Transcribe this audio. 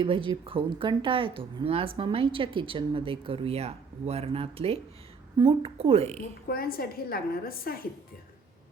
भजी खाऊन कंटाळा येतो, म्हणून आज ममाईच्या किचनमध्ये करूया वरणातले मुटकुळे. मुटकुळ्यांसाठी लागणारं साहित्य.